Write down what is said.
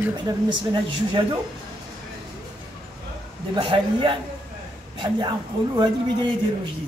حنا بالنسبة لهاد الجوج هادو دابا حاليا بحال اللي غنقولوا هذه البداية ديالهم جديدة.